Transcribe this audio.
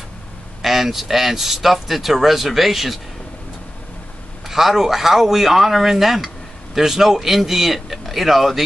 and stuffed into reservations. How are we honoring them? There's no Indian, you know, the